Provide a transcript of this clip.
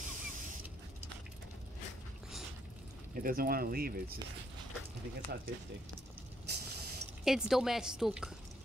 It doesn't want to leave. It's just, I think it's autistic. It's domestic.